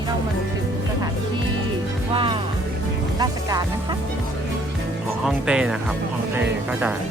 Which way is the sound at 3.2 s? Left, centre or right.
Centre.